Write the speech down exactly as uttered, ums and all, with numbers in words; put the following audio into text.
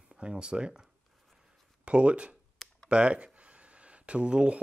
Hang on a second. Pull it back to the little